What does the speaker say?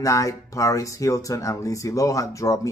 Night, Paris Hilton and Lindsay Lohan Drop Me.